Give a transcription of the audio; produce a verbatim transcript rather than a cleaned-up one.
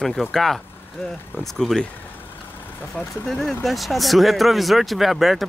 Tranquei o carro? É. Vamos descobrir. Só falta você deixar Se o retrovisor tiver aberto, é